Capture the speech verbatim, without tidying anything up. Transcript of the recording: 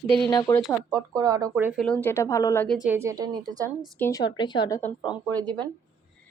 দেরি না করে ঝটপট করে অর্ডার করে ফেলুন। যেটা ভালো লাগে, যে যেটা নিতে চান, স্ক্রিনশট রেখে অর্ডার কনফার্ম করে দিবেন।